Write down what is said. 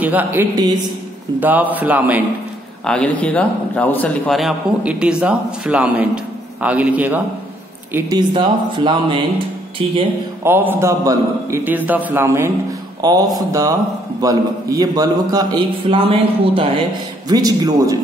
लिखिएगा it is the filament. आगे लिखिएगा, राहुल सर लिखवा रहे हैं आपको, it is the filament. आगे लिखिएगा it is the filament, ठीक है, of the bulb, it is the filament of the bulb. ये बल्ब का एक फिलामेंट होता है which glows.